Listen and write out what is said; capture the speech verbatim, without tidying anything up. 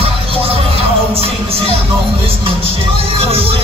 My whole team is hitting off this good shit.